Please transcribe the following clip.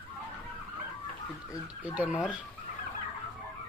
এটা নর।